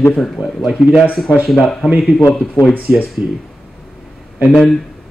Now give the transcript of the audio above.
Different way. Like you could ask the question about how many people have deployed CSP, and then